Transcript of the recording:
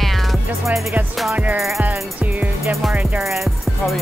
Just wanted to get stronger and to get more endurance. Probably.